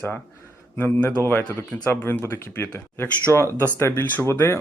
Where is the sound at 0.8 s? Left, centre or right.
Left.